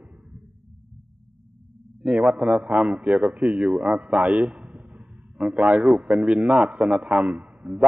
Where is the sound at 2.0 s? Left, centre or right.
Centre.